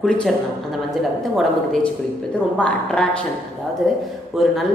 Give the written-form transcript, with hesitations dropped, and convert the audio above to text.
குளிச்சிடணும். அந்த மஞ்சளை வந்து உடம்புக்கு தேய்ச்சி குளிப்பது ரொம்ப அட்ராக்ஷன், அதாவது ஒரு நல்ல.